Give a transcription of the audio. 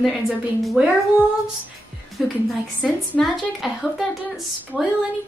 There ends up being werewolves who can like sense magic. I hope that didn't spoil anything.